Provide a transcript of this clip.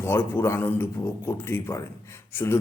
ভরপুর আনন্দ উপভোগ করতেই পারেন। শুধু।